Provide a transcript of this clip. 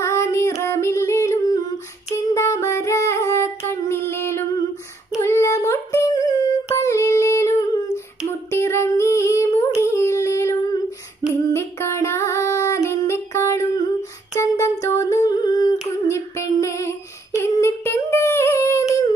നിറമില്ലിലും ചിന്താമര കണ്ണില്ലേലും മുല്ലമൊട്ടിൻ പല്ലില്ലേലും മുട്ടിറങ്ങി മുടിയില്ലേലും നിന്നെ കാണാൻ എന്നെ കാണും ചന്തം തോന്നും കുഞ്ഞിപ്പെണ്ണെ, എന്നിട്ടെന്തേ?